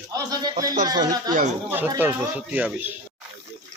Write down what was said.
1727. 1727.